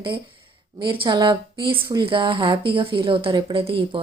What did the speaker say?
అంటే మీరు చాలా పీస్ఫుల్గా, హ్యాపీగా ఫీల్ అవుతారు ఎప్పుడైతే ఈ.